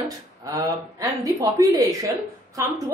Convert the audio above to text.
And the population come to